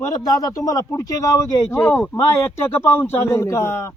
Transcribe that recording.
परत दादा तुम्हाला पुढचे गाव घ्यायचे. हो. मा एकट्या का पाहून चालेल का?